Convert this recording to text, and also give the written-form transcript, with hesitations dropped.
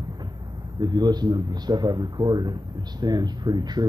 If you listen to the stuff I've recorded, it stands pretty true.